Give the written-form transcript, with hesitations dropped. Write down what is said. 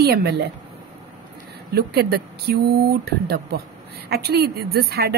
ml. Look at the cute dabba. Actually, this had